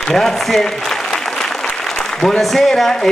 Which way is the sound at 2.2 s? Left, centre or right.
Centre.